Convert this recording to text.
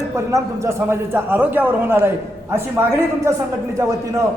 परिणाम तुमच्या समाजाच्या आरोग्यावर होणार आहे, अशी मागणी तुमच्या संघटनेच्या वतीनं.